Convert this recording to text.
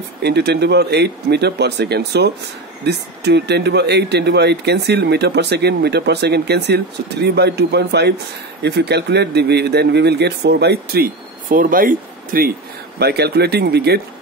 Into 10 to the power 8 meter per second. So this to 10 to the power 8, 10 to the power 8 cancel, meter per second, meter per second cancel. So 3 by 2.5, if we calculate, then we will get 4 by 3. 4 by 3. By calculating we get